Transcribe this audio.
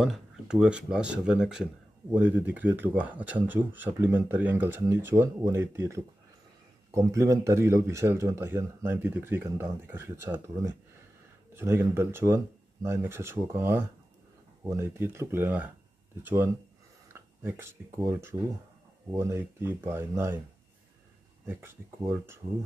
2x plus 7x in 180 degree tluka, a chhan chu supplementary angle chan ni chuan 180 tluk. Complementary lo ti sel chuan tah hian 90 degree kan dang ti ka hriat sa tur ani. Tichuan hei kan belh chuan 9x a chhuak anga, 180 tluk leh anga. Tichuan x equal to 180 by 9, x equal to.